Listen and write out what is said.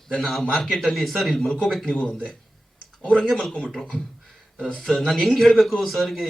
Then ಆ ಮಾರ್ಕೆಟಲ್ಲಿ, "sir, ಇಲ್ಲಿ ಮಲ್ಕೋಬೇಕು ನೀವು" ಅಂದೆ. ಅವ್ರು ಹಂಗೆ ಮಲ್ಕೊಂಬಿಟ್ರು. ಸರ್, ನಾನು ಹೆಂಗೆ ಹೇಳಬೇಕು ಸರ್ಗೆ?